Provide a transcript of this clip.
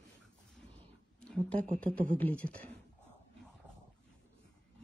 Вот так вот это выглядит.